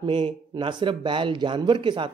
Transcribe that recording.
में ना सिर्फ बैल जानवर के साथ।